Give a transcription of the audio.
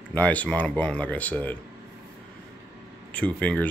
Nice amount of bone, like I said. 2 fingers.